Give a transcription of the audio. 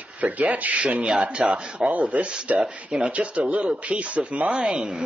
Forget shunyata, all this stuff, you know, just a little peace of mind.